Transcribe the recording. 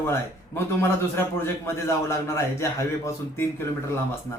आहे. मग तुम्हाला दुसऱ्या प्रोजेक्टमध्ये जावं लागणार आहे, जे हायवे पासून 3 किलोमीटर लांब असणार.